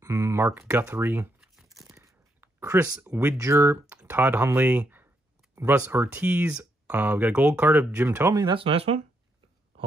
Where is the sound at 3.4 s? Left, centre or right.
Right.